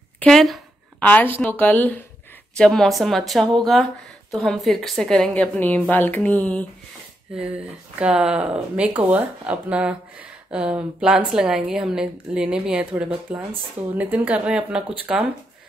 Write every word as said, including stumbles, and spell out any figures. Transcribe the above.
खैर आज तो कल जब मौसम अच्छा होगा तो हम फिर से करेंगे अपनी बालकनी का मेकओवर, अपना प्लांट्स लगाएंगे। हमने लेने भी हैं थोड़े बहुत प्लांट्स। तो नितिन कर रहे हैं अपना कुछ काम।